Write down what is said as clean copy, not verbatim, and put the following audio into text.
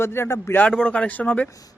দিনে একটা বিরাট বড় কালেকশন হবে।